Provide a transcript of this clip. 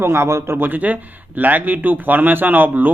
এবং আবহাওয়া দপ্তর বলছে যে likely to formation of low.